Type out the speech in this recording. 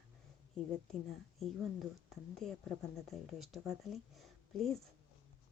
ಇವತ್ತಿನ ಈ ಒಂದು ತಂದೆಯ ಪ್ರಬಂಧದ ವಿಡಿಯೋ ಇಷ್ಟವಾದಲ್ಲಿ ಪ್ಲೀಸ್.